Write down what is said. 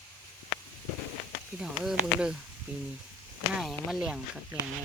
พี่น้องเอ้ยเบิ่งเด้อปีนี้หน้ายังมาเลี้ยงคักเลี้ยงแน่